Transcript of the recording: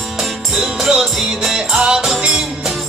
Într-o zi de anotimp.